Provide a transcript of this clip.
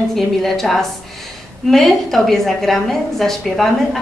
Mile czas. My tobie zagramy, zaśpiewamy, a